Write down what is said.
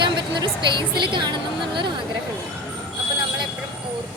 പറ്റുന്നൊരു സ്പേസിൽ കാണണം എന്നുള്ളൊരു ആഗ്രഹമുണ്ട്. അപ്പോൾ നമ്മളെപ്പോഴും ഓർക്കും.